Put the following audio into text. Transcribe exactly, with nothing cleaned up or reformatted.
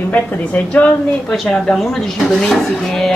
Un pet di sei giorni, poi ce ne abbiamo uno di cinque mesi che